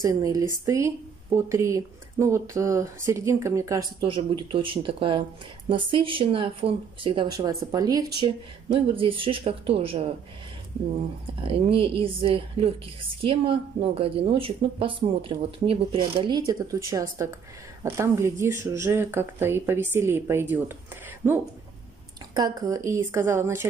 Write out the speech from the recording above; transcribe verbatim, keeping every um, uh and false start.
Листы по три. Ну вот серединка, мне кажется, тоже будет очень такая насыщенная. Фон всегда вышивается полегче. Ну и вот здесь в шишках тоже не из легких схема, много одиночек. Ну, посмотрим. Вот мне бы преодолеть этот участок, а там, глядишь, уже как-то и повеселее пойдет. Ну, как и сказала в начале.